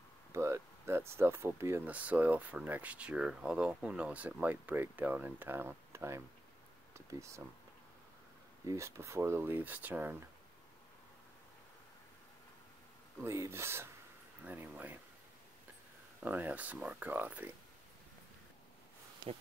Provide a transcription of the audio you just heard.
But that stuff will be in the soil for next year. Although, who knows, it might break down in time to be some use before the leaves turn. Leaves. Anyway, I'm gonna have some more coffee.